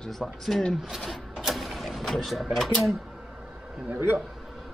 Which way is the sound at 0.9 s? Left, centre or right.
Centre.